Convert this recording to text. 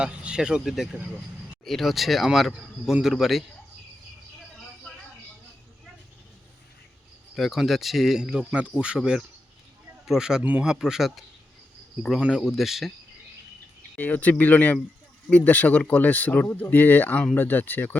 শেষ অবধি দেখতে থাকো। এটা হচ্ছে আমার বন্ধুর বাড়ি। তো এখন যাচ্ছি লোকনাথ উৎসবের প্রসাদ, মহাপ্রসাদ গ্রহণের উদ্দেশ্যে। এই হচ্ছে বিলোনিয়া বিদ্যাসাগর কলেজ রোড দিয়ে আমরা যাচ্ছি এখন।